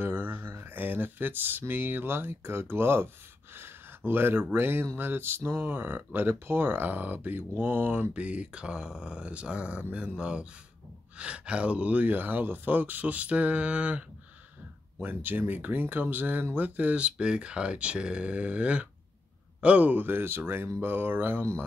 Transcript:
And it fits me like a glove. Let it rain, let it snore, let it pour, I'll be warm because I'm in love. Hallelujah, how the folks will stare when Jimmy Green comes in with his big high chair. Oh, there's a rainbow around my